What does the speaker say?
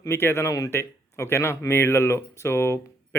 మీకు ఏదైనా ఉంటే, ఓకేనా, మీ ఇళ్లల్లో. సో.